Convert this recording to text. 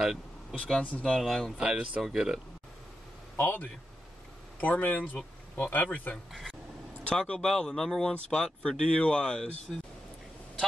Wisconsin's not an island, folks. I just don't get it. Aldi. Poor man's, well, everything. Taco Bell, the #1 spot for DUIs.